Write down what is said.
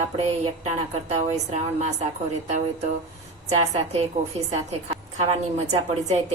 આપણે એકટાણા કરતા હોય, શ્રાવણ માસ આખો રહેતા હોય તો ચા સાથે, કોફી સાથે ખાવાની મજા પડી જાય.